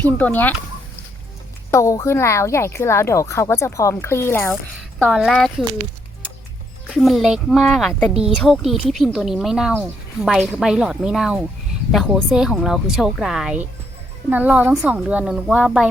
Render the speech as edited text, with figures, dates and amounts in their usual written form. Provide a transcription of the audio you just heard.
พินตัวเนี้ย โตขึ้นแล้วใหญ่ขึ้นแล้วเดี๋ยวเขาก็จะพร้อมคลี่แล้ว ตอนแรกคือมันเล็กมากอะแต่ดีโชคดีที่พินตัวนี้ไม่เน่า ใบหลอดไม่เน่า แต่โฮเซ่ของเราคือโชคร้าย นั้นรอตั้ง2 เดือนนึกว่าใบ